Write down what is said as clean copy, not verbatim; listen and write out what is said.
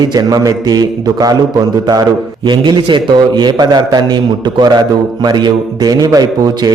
జన్మమెత్తి దుఃఖాలు పొందుతారు. ఎంగిలి చేతో ఏ పదార్థాన్ని ముట్టుకోరాదు మరియు దేని వైపు.